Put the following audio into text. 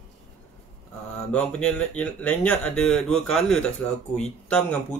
Diorang punya lanyard ada dua colour tak silap aku, hitam dengan putih.